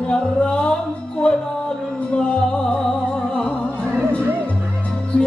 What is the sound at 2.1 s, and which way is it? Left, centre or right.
Music, centre.